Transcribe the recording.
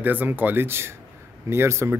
Azam college near summit.